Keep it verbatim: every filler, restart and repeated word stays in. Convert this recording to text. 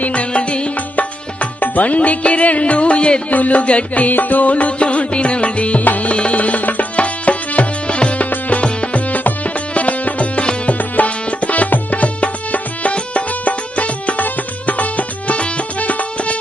నండి, బండికి రెండు ఎద్దులు గట్టి తోలుచుంటినండి.